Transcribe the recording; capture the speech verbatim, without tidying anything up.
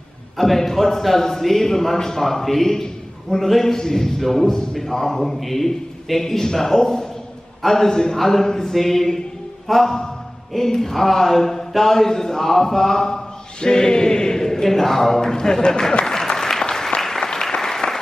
Aber trotz dass das Leben manchmal bläht und rücksichtslos mit Arm umgeht, denk ich mir oft, alles in allem gesehen, ach, in Kahl, da ist es einfach schön. Genau.